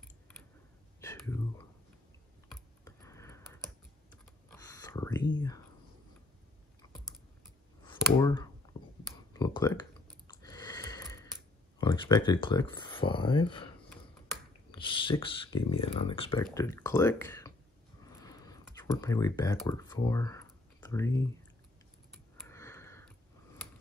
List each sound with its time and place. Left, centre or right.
1.0 s whispering: centre
2.5 s computer keyboard: centre
4.5 s a sound: centre
7.8 s a sound: centre
9.3 s computer keyboard: centre
11.8 s speech: centre
14.7 s speech: centre
18.2 s computer keyboard: centre
22.1 s a sound: centre